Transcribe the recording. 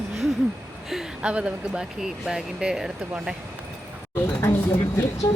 അപ്പോൾ നമുക്ക് ബാക്കി ബാഗിന്റെ അടുത്ത് പോണ്ടേ.